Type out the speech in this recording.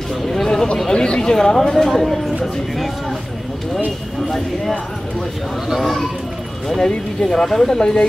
मैंने अभी पीछे करा था, मैंने अभी पीछे करा था बेटा, लग जाएगी।